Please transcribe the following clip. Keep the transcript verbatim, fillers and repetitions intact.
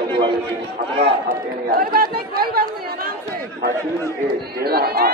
वाले टीम खतरा अब कोई बात नहीं, कोई बात नहीं, आराम से। थर्टीन एट, तेरह आठ।